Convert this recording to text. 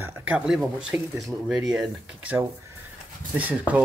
I can't believe how much heat this little radiator kicks out. This is called